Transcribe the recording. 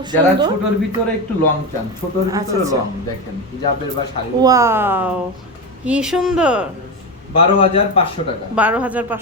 যারা ছোটর ভিতরে একটু লং চান, ছোটর ভিতরে লং দেখেন, হিজাবের বা শাড়ি। ওয়াও, কি সুন্দর। 12,500 টাকা। 12,500।